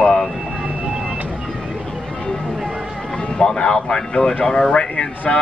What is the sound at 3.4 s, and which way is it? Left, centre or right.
Speech, left.